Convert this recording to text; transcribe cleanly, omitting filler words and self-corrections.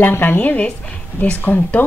Blancanieves les contó.